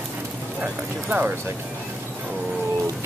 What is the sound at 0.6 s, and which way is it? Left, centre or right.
Speech, right.